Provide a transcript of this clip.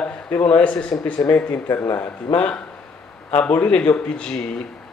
Devono essere semplicemente internati, ma abolire gli OPG.